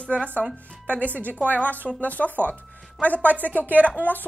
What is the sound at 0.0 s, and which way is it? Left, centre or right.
Speech, left.